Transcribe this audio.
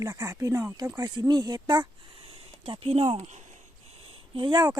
ล่ะค่ะพี่น้องจังค่อยสิมีเห็ดเนาะ จ้ะพี่น้อง เดี๋ยวเย้า